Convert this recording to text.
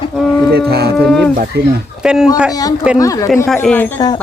สิได้ทาเพิ่นวิบัติที่นี่ เป็นพระเอกค่ะ